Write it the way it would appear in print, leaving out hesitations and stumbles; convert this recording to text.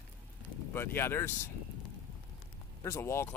But yeah, there's a wall climb.